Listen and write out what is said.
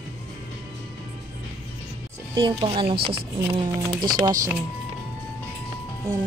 Ito yung pang ano sa mga dishwashing. Ayan.